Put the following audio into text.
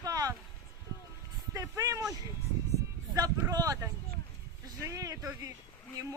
Пала. Степи мої запродані жидові.